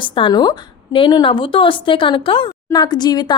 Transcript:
వస్తాను. నేను నవ్వుతూ వస్తే కనుక నాకు జీవితం.